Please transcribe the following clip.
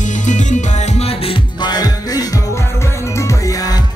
Ku bïn baai madic, baai la ŋic ba war wɛn ku ba ya.